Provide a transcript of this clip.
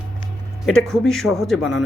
এটা খুবই সহজে বানানো।